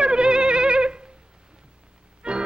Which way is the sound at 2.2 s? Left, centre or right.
Right.